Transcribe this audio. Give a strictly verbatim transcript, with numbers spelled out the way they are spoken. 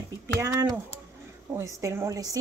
Pipián o, o este, el molecito.